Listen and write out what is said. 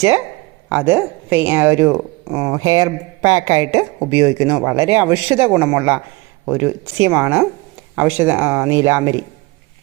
അത് ഒരു ഹെയർ പാക്കായിട്ട് ഉപയോഗിക്കുന്നു. വളരെ ഔഷധ ഗുണമുള്ള ഒരു സസ്യമാണ് ഔഷധ നീലാംബരി.